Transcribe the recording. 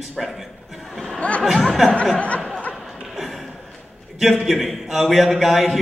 Spreading it. Gift giving. We have a guy here.